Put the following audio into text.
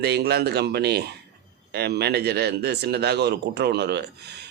இந்த இங்கிலாந்து கம்பெனி மேனேஜரை வந்து சின்னதாக ஒரு குற்ற உணர்வு.